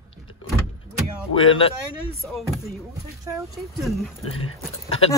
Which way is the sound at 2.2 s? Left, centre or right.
Centre.